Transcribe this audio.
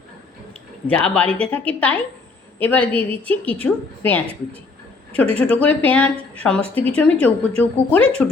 যা বাড়িতে থাকে তাই। এবারে দিয়ে দিচ্ছি কিছু পেঁয়াজ কুচি, ছোটো ছোটো করে পেঁয়াজ, সমস্ত কিছু আমি চৌকো চৌকো করে ছোটো।